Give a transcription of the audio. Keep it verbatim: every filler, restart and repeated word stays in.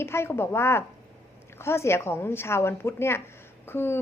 ไพ่ก็บอกว่า ข้อเสียของชาววันพุธเนี่ยคือ